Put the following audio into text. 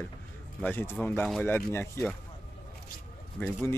Mas a gente vai dar uma olhadinha aqui, ó. Bem bonito.